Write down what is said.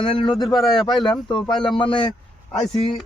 নদীর পাড়ায় পাইলাম, তো পাইলাম মানে আইসি।